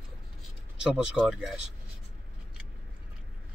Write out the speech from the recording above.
It's almost gone, guys.